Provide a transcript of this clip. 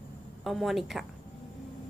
Or Monica.